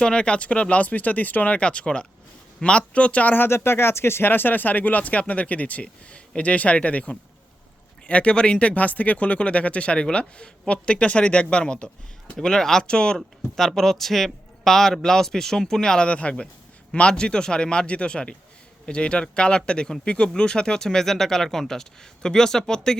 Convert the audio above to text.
স্টোনের কাজ করা, ব্লাউজ পিসটাতে স্টোনের কাজ করা। মাত্র 4000 টাকা আজকে সেরা সেরা শাড়িগুলো আজকে আপনাদেরকে দিচ্ছি। এই যে এই শাড়িটা দেখুন, একেবারে ইনটেক ভাঁজ থেকে খুলে খুলে দেখাচ্ছে শাড়িগুলো। প্রত্যেকটা শাড়ি দেখবার মতো। এগুলোর আঁচল, তারপর হচ্ছে পার, ব্লাউজ পিস সম্পূর্ণ আলাদা থাকবে। মার্জিত শাড়ি, মার্জিত শাড়ি। এই যে এটার কালারটা দেখুন, পিকো ব্লুর সাথে হচ্ছে magenta colour contrast. তো ভিউয়ার্সরা প্রত্যেক।